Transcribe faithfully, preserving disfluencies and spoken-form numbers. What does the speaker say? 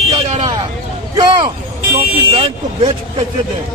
किया जा रहा है। क्यों? क्योंकि बैंक को बेच कैसे दे।